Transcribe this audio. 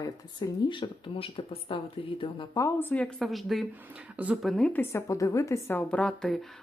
Сильніше, тобто можете поставити відео на паузу, як завжди, зупинитися, подивитися, обрати.